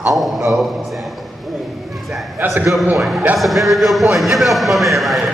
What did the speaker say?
I don't know. Exactly. Exactly. That's a good point. That's a very good point. Give it up for my man right here.